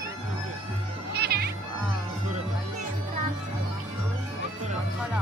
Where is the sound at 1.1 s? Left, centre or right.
Right.